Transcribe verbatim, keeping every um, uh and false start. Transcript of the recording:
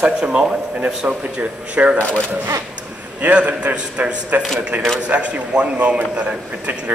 Such a moment? And if so, could you share that with us? Yeah, there's, there's definitely, there was actually one moment that I particularly